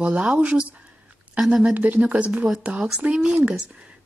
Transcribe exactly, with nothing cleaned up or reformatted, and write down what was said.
Laužus. Anuomet berniukas buvo toks laimingas.